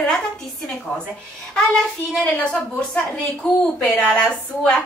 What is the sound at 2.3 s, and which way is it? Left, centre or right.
Speech, centre.